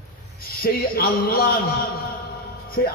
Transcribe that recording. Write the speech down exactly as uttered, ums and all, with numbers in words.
সেই আল্লাহ সেই।